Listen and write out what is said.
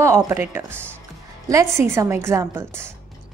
Operators. Let's see some examples.